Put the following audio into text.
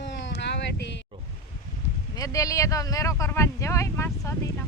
આવે તી. મેદેલીએ તો મેરો કરવાની જવાય 5-6 દી.